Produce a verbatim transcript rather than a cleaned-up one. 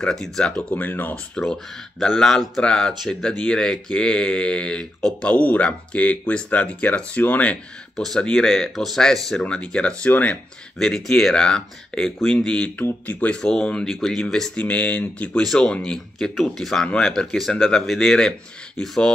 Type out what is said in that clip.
Democratizzato come il nostro. Dall'altra c'è da dire che ho paura che questa dichiarazione possa dire, possa essere una dichiarazione veritiera e quindi tutti quei fondi, quegli investimenti, quei sogni che tutti fanno, eh, perché se andate a vedere i